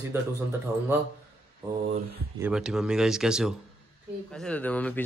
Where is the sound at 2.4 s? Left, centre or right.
Centre.